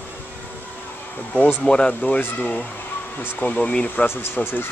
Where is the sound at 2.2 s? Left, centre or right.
Left.